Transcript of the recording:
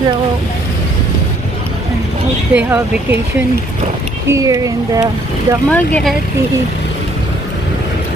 So, I hope they have vacation here in the Dumaguete.